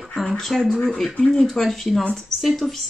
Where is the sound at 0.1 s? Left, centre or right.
Centre.